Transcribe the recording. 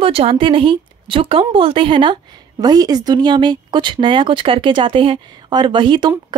वो जानते नहीं, जो कम बोलते हैं ना वही इस दुनिया में कुछ नया कुछ करके जाते हैं, और वही तुम।